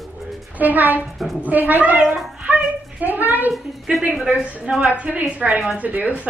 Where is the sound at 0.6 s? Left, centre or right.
Right.